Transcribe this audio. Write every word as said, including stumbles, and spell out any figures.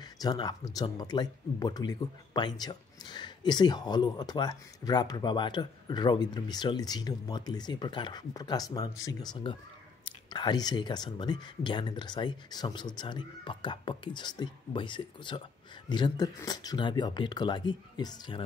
झन् आफ्नो जनमतलाई बटुलेको पाइन्छ। यसै हलो अथवा राप्रपाबाट रविन्द्र मिश्रले झिनो मतले चाहिँ प्रकार प्रकाशमान सिंहसँग हारिसकेका छन् भने ज्ञानेन्द्र शाही संसद जाने पक्का पक्की जस्तै भइसकेको छ। निरन्तर चुनावी अपडेटका लागि यस च्यानल।